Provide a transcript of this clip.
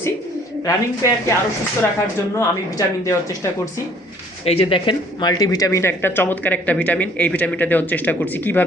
Running পেয়ারকে আরও সুস্থ রাখার জন্য আমি ভিটামিন দেওয়ার চেষ্টা করছি। এই যে দেখেন মাল্টিভিটামিন, একটা চমৎকার একটা ভিটামিন, এই ভিটামিনটা দেওয়ার চেষ্টা করছি। কিভাবে?